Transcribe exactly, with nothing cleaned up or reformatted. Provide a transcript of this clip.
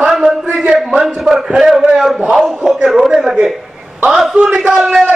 प्रधानमंत्री जी एक मंच पर खड़े हुए और भावुक होकर रोने लगे, आंसू निकालने लगे।